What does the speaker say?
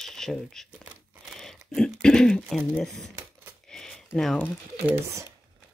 Showed you. And this now is